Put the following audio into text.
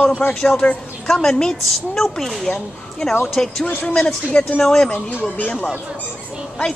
Park Shelter. Come and meet Snoopy and, you know, take 2 or 3 minutes to get to know him and you will be in love. Bye.